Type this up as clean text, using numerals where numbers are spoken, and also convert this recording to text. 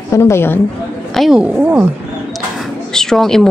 Ganun ba yun? Ay, oo. Strong emotion.